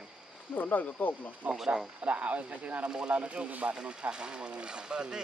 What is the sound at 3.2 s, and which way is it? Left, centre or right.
Speech, right.